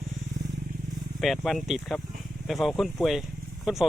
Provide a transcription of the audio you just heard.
8 วันติดครับ ไปเฝ้าคนป่วย คนเฝ้า